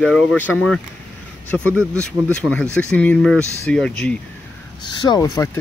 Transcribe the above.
That over somewhere. So for this one has 16mm CRG. So if I take